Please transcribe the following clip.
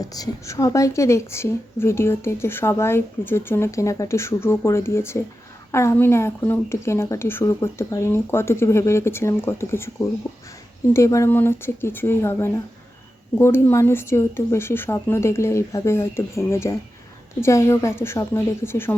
সবাইকে দেখছি ভিডিওতে যে সবাই পুজোর জন্য কেনাকাটি শুরুও করে দিয়েছে, আর আমি না এখনও অবধি কেনাকাটি শুরু করতে পারিনি। কত কি ভেবে রেখেছিলাম কত কিছু করব, কিন্তু এবারে মনে হচ্ছে কিছুই হবে না। গরিব মানুষ যেহেতু, বেশি স্বপ্ন দেখলে এইভাবে হয়তো ভেঙে যায়। তো যাই হোক, এত স্বপ্ন দেখেছি।